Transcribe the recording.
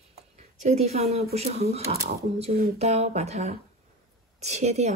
这个地方呢不是很好，我们就用刀把它切掉。